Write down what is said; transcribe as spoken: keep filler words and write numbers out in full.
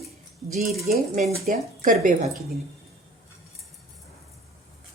ಜೀರಿಗೆ, ಮೆಂತ್ಯ, ಕರಿಬೇವು ಹಾಕಿದ್ದೀನಿ.